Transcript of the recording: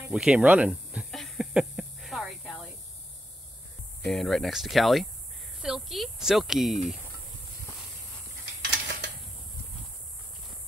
We came running. Sorry, Callie. And right next to Callie. Silky. Silky.